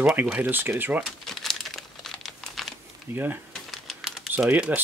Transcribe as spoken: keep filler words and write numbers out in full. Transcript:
Right angle headers, get this right. There you go. So yeah, that's